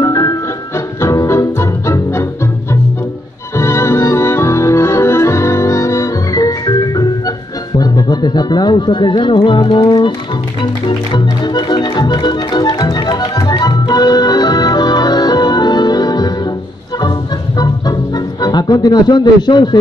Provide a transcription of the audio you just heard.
Fuerte, fuerte ese aplauso que ya nos vamos. A continuación del show se